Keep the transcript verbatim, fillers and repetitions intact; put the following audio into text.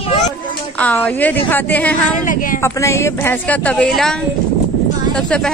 आ, ये दिखाते हैं हम अपना ये भैंस का तबेला। सबसे पहले।